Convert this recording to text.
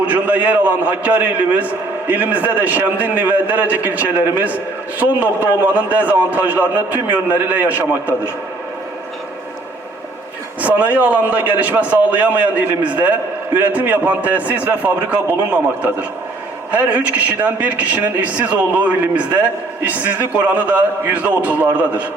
Ucunda yer alan Hakkari ilimiz, ilimizde de Şemdinli ve Derecik ilçelerimiz son nokta olmanın dezavantajlarını tüm yönleriyle yaşamaktadır. Sanayi alanında gelişme sağlayamayan ilimizde üretim yapan tesis ve fabrika bulunmamaktadır. Her üç kişiden bir kişinin işsiz olduğu ilimizde işsizlik oranı da %30'lardadır.